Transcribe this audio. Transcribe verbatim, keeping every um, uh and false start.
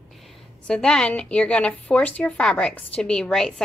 So then you're gonna force your fabrics to be right side.